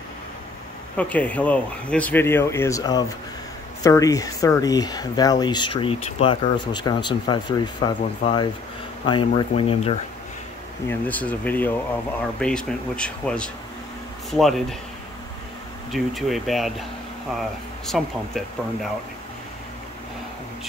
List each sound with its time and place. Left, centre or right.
0.9 s speech: centre; by 9.9 s left
10.9 s speech: centre
15.9 s speech: centre